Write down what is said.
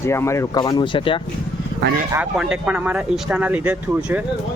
જે અમારે રોકાવાનું છે ત્યાં. અને આ કોન્ટેક્ટ પણ અમારા ઇન્સ્ટાના લીધે જ થયું છે.